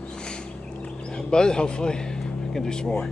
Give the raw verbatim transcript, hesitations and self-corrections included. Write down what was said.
But hopefully I can do some more.